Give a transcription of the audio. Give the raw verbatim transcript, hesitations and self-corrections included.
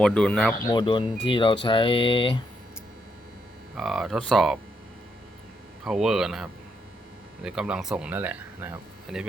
โมดูลนะครับ โมดูลที่เราใช้ ทดสอบ power นะครับ หรือกำลังส่งนั่นแหละนะครับ อันนี้